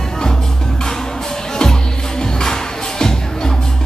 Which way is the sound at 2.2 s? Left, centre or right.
Centre.